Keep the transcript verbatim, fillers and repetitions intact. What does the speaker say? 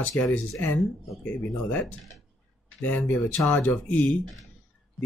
Carriers is N, okay, we know that. Then we have a charge of E.